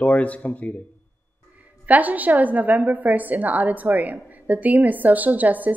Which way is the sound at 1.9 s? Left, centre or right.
Right.